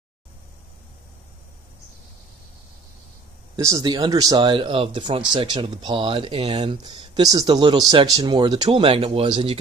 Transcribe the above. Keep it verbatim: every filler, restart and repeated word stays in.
This is the underside of the front section of the pod, and this is the little section where the tool magnet was, and you can